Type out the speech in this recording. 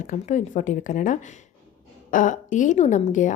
Welcome to Info TV Kannada. ಏನು ನಮಗೆ